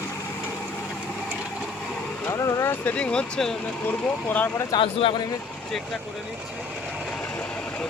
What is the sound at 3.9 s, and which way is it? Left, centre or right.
Speech, left.